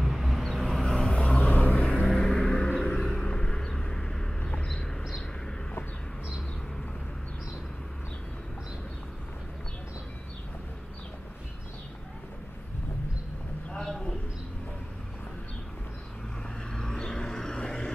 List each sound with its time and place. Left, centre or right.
0.0 s vehicle: centre
1.5 s vehicle: left
2.0 s music: centre
2.5 s vehicle: centre
13.7 s a sound: centre
16.7 s vehicle: centre